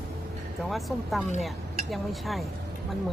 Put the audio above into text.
แต่ว่าส้มตำเนี่ยยังไม่ใช่ มันเหมือน